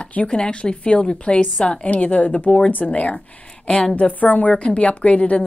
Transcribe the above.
You can actually field replace any of the boards in there. And the firmware can be upgraded in